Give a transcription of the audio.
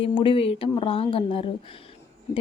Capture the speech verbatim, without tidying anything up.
ముడి వేయటం రాంగ్ అన్నారు. అంటే.